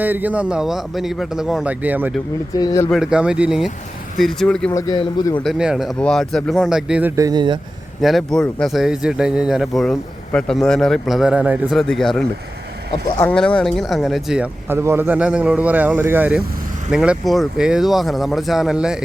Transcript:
ആയിരിക്കും നന്നാവുക. അപ്പോൾ എനിക്ക് പെട്ടെന്ന് കോൺടാക്ട് ചെയ്യാൻ പറ്റും. വിളിച്ച് കഴിഞ്ഞാൽ ചിലപ്പോൾ എടുക്കാൻ പറ്റിയില്ലെങ്കിൽ തിരിച്ച് വിളിക്കുമ്പോഴൊക്കെ ആയാലും ബുദ്ധിമുട്ട് തന്നെയാണ്. അപ്പോൾ വാട്സാപ്പിൽ കോൺടാക്ട് ചെയ്തിട്ട് കഴിഞ്ഞ് കഴിഞ്ഞാൽ ഞാൻ എപ്പോഴും മെസ്സേജ് അയച്ചിട്ട് കഴിഞ്ഞാൽ ഞാൻ എപ്പോഴും പെട്ടെന്ന് തന്നെ റിപ്ലൈ തരാനായിട്ട് ശ്രദ്ധിക്കാറുണ്ട്. അപ്പോൾ അങ്ങനെ വേണമെങ്കിൽ അങ്ങനെ ചെയ്യാം. അതുപോലെ തന്നെ നിങ്ങളോട് പറയാനുള്ളൊരു കാര്യം, നിങ്ങളെപ്പോഴും ഏത് വാഹനം നമ്മുടെ ചാനലിലെ